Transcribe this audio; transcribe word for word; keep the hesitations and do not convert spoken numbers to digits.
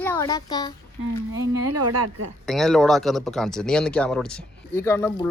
ലോഡാക്ക. എങ്ങനെ ലോഡാക്കുക? എങ്ങനെ ലോഡാക്കാന്ന് ഇപ്പൊ കാണിച്ചത്. നീ ഒന്ന് ക്യാമറ പിടിച്ച്. ഈ കാണുന്ന.